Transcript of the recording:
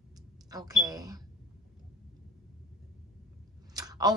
Okay. Oh,